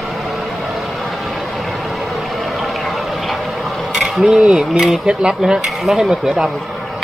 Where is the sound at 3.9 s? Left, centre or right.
Centre.